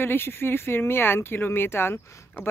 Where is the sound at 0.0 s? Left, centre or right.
Left.